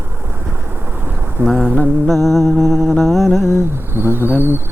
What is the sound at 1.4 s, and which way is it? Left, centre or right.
Speech, right.